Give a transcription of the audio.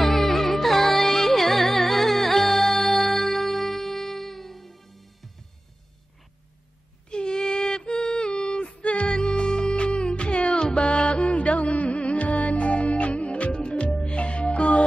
Thay. Thiếp xin theo bạn đồng hành.